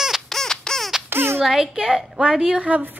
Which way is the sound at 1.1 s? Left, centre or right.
Right.